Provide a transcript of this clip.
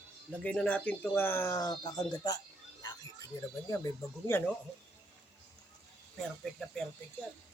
Lagay na natin itong kakanggata. Nakita nyo naman yan, may bagong yan, oh. Perfect na perfect yan.